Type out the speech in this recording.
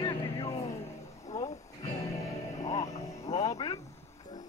You croak, Robin?